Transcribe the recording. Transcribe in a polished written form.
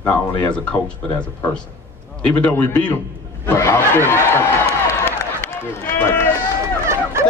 Not only as a coach, but as a person. Even though we beat him, but I still respect him. Still respect him.